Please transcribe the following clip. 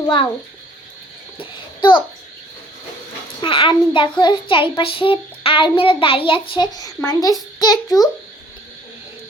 Wow. তো আমি দেখো চারিপাশে আর্মিরা দাঁড়িয়ে আছে, মানে স্ট্যাচু।